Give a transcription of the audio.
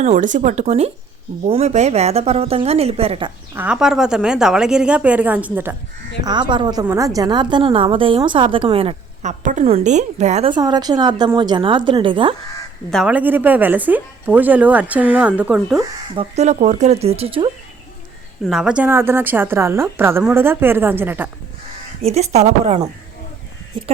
ఒడిసి పట్టుకుని భూమిపై వేద పర్వతంగా నిలిపారట. ఆ పర్వతమే ధవళగిరిగా పేరుగాంచిందట. ఆ పర్వతమున జనార్దన నామధేయం సార్థకమైన. అప్పటి నుండి వేద సంరక్షణార్థము జనార్దనుడిగా ధవళగిరిపై వెలసి పూజలు అర్చనలు అందుకుంటూ భక్తుల కోరికలు తీర్చుచు నవజనార్దన క్షేత్రాల్లో ప్రథముడుగా పేరుగాంచినట. ఇది స్థల పురాణం. ఇక్కడ.